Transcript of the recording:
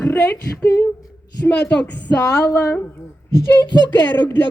Гречки, шматок сала, ще й цукерок для.